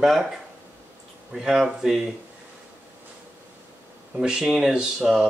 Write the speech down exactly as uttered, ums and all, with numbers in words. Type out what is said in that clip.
Back, we have the, the machine is uh,